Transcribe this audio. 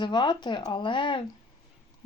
Називати, але.